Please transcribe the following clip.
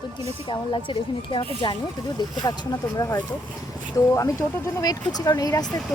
কিনেছি, কেমন লাগছে ডেফিনেটলি আমাকে জানিও, যদিও দেখতে পাচ্ছ না তোমরা হয়তো। তো আমি টোটোর জন্য ওয়েট করছি, কারণ এই রাস্তায়।